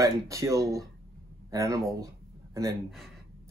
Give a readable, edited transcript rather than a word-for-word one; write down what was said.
Out and kill an animal and then